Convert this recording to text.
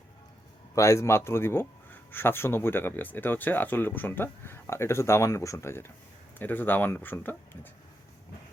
Price মাত্র দিব 790 টাকা পিস। এটা হচ্ছে আঁচলের পোষণটা, আর এটা হচ্ছে দামানের পোষণটা, যেটা এটা হচ্ছে দামানের পোষণটা।